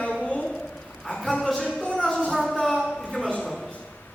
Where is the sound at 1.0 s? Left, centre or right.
Centre.